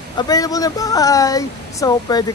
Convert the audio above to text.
Available na bahay. So, pwede.